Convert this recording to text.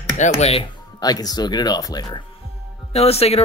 That way, I can still get it off later. Now let's take it